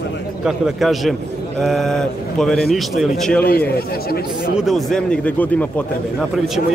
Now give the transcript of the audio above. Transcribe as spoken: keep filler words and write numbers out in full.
Kako da kažem, e, povereništva ili ćelije svuda u zemlji gde god ima potrebe. Napravit ćemo.